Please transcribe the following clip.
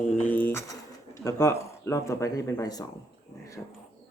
มี แล้วก็รอบต่อไปก็จะเป็นบ่าย 2นะครับ